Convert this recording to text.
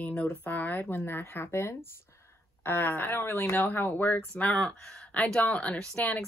Notified when that happens. I don't really know how it works, and I don't understand.